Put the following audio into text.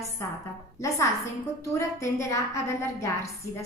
Rilassata. La salsa in cottura tenderà ad allargarsi da